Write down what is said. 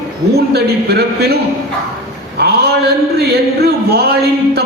ஊந்தடி பிறப்பினும் ஆளன்று என்று வாளின்.